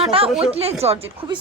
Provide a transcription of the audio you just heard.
Weightless georgette, খুবই।